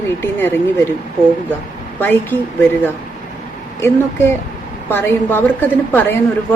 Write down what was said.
വീട്ടിൽ നിന്ന് ഇറങ്ങി വരും, പോവുക, വൈകി വരിക എന്നൊക്കെ പറയുമ്പോൾ അവർക്കതിന് പറയാൻ ഒരുപാട്.